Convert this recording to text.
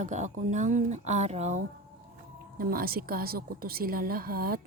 Ako ng araw na maasikaso ko to sila lahat.